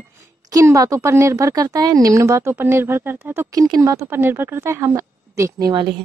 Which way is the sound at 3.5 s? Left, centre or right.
Right.